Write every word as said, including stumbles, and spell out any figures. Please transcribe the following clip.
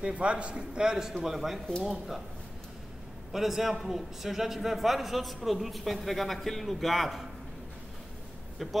Tem vários critérios que eu vou levar em conta. Por exemplo, se eu já tiver vários outros produtos para entregar naquele lugar, eu posso